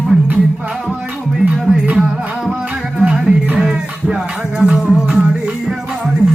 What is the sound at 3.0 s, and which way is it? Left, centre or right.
Music, centre.